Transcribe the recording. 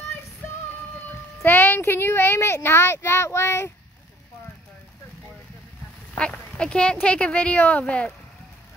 Thane, can you aim it not that way? I can't take a video of it.